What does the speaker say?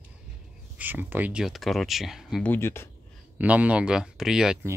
В общем, пойдет, короче, будет намного приятнее.